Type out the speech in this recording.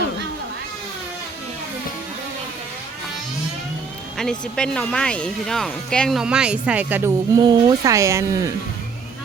อันนี้สิเป็นหน่อไม้พี่น้อง แกงหน่อไม้ใส่กระดูกหมูใส่อัน